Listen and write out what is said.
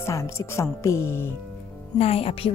32 ปี นายอภิ